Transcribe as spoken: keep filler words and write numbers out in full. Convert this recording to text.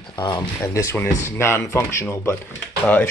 Um, and this one is non-functional, but uh, if